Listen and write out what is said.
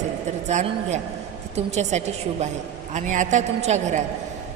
तर जाणून घ्या, ते तुमच्यासाठी शुभ आहे. आणि आता तुमच्या घरात.